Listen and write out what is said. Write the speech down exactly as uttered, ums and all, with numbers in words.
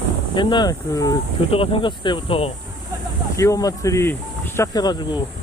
옛날 그 교토가 생겼을 때부터 기온마츠리 시작해가지고.